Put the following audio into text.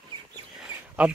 अब।